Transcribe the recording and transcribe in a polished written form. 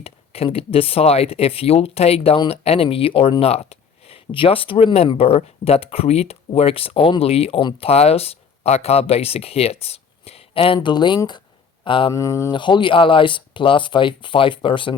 Can decide if you'll take down enemy or not. Just remember that crit works only on tiles, aka basic hits. And link Holy Allies plus 5%